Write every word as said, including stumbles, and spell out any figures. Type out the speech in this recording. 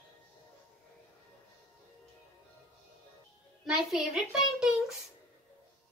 My favorite paintings.